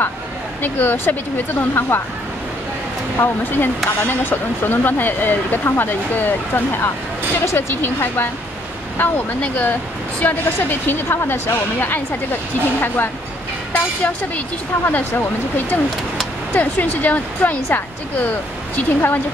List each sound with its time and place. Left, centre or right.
0.6 s speech: left
3.5 s speech: left
13.7 s speech: left